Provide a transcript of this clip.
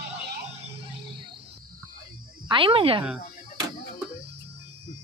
आई मजा? हाँ।